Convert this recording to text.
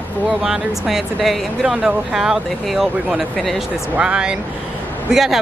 4 wineries planned today, and we don't know how the hell we're going to finish this wine. We got to have